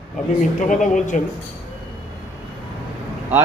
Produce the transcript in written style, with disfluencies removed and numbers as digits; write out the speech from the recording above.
আপনি মিথ্যা কথা বলছেন।